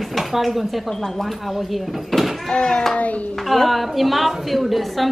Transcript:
It's probably going to take us like 1 hour here. Yep. In my field, there's some.